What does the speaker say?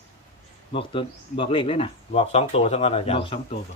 บอกตัวบอกเลขเลยนะ บอกสองตัวสักก่อนอาจารย์ บอกสองตัวบ่